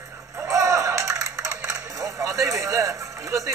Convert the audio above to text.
阿 David 咧，如果。